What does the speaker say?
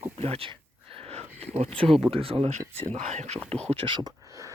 Купляти. От цього буде залежати ціна. Якщо хто хоче, щоб.